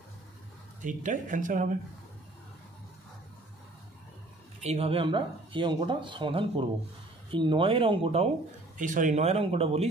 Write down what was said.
এইটাই অ্যান্সার হবে। এইভাবে আমরা এই অঙ্কটা সমাধান করব। এই নয়ের অঙ্কটাও, এই সরি নয়ের অঙ্কটা বলি।